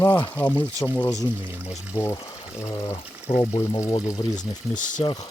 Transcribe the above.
А ми в цьому розуміємось, бо пробуємо воду в різних місцях.